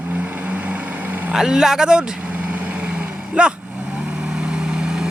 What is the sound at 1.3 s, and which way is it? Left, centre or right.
Speech, centre.